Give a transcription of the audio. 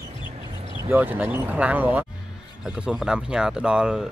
យកចំណេញខ្លាំងហ្មង។ ហើយក៏សូមផ្ដាំផ្ញើទៅដល់